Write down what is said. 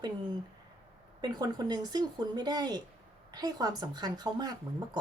เป็นคนคนหนึ่งซึ่งคุณไม่ได้ ให้ความสำคัญเขามากเหมือนเมื่อก่อน